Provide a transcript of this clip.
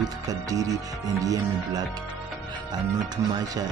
Ruth Kadiri and Yemi Black. Not much.